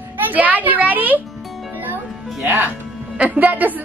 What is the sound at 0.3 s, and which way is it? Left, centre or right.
Speech, right.